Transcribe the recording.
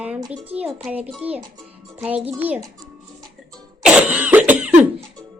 Param bitiyor, para bitiyor. Para gidiyor.